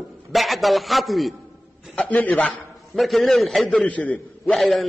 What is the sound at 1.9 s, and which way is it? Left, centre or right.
Speech, centre.